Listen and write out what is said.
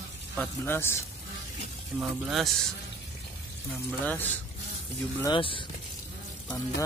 14, 15, 16, 17, 18.